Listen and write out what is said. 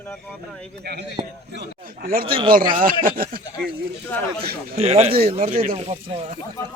లడ్జీ బోల్రా, లడ్జీ లడ్జీ.